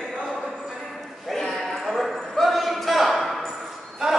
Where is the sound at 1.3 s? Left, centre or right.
Centre.